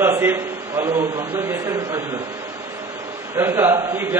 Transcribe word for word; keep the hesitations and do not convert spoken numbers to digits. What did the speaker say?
Same వాళ్ళు మనసులో చేస్తే మేము పశువులు కనుక ఈ.